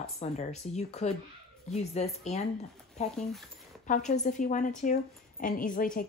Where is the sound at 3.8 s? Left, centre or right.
Left.